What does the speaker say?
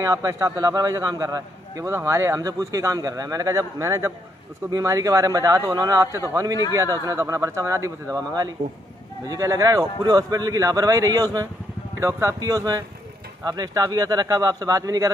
आपका स्टाफ तो लापरवाही से काम कर रहा है कि वो तो हमारे हमसे पूछ के काम कर रहा है। मैंने कहा जब उसको बीमारी के बारे में बताया तो उन्होंने आपसे तो फ़ोन भी नहीं किया था, उसने तो अपना पर्चा बना दी, मुझसे दवा मंगा ली। मुझे क्या लग रहा है पूरे हॉस्पिटल की लापरवाही रही है उसमें, डॉक्टर साहब की है उसमें, आपने स्टाफ ही ऐसा रखा हुआ, आपसे बात भी नहीं कर।